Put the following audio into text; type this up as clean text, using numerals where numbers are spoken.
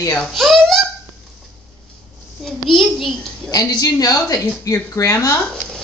Hello. The video. And did you know that your grandma